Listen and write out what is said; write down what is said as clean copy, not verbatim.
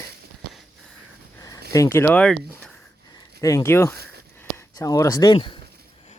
Thank you, Lord. Thank you. Isang oras din.